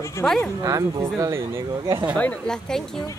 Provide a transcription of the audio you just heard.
भयो। हामी भोकले हिँडेको हो क्या। ल, thank you.